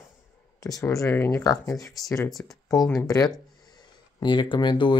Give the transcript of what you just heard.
То есть вы уже никак не зафиксируете. Это полный бред. Не рекомендую.